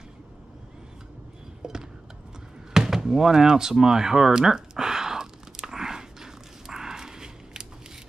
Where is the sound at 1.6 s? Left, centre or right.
Centre.